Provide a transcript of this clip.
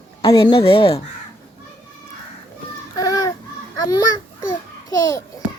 அது என்னது? அம்மாக்கு.